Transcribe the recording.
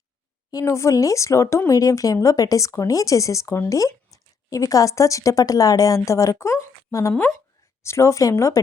ఈ నువ్వుల్ని slow to medium ఫ్లేమ్లో పెట్టేసుకొని చేసేసుకోండి. ఇవి కాస్త చిట్టపటలాడేంత వరకు మనము స్లో ఫ్లేమ్లో.